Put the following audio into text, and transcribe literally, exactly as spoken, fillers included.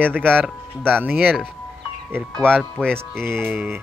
Edgar Daniel, el cual pues eh,